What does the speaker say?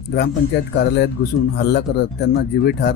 ग्रामपंचायत कार्यालयात घुसून हल्ला करत त्यांना जीवे ठार.